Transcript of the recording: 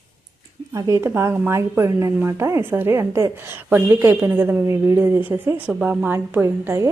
అవి అయితే బాగా మాగిపోయి ఉన్నాయి అనమాట ఈసారి. అంటే 1 వీక్ అయిపోయింది కదా మేము ఈ వీడియో చేసేసి, సో బాగా మాగిపోయి ఉంటాయి.